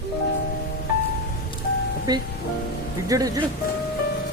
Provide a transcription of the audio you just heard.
అప్పి, ఇటు చూడు, ఇటు చూడు.